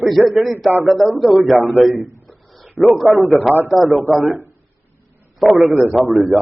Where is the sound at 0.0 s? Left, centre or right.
Centre.